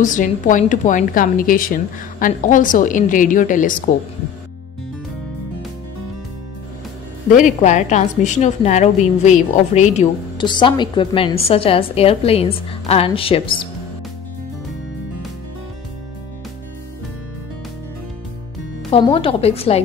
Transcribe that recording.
Used in point-to-point communication and also in radiotelescope. They require transmission of narrow beam wave of radio to some equipment such as airplanes and ships. For more topics like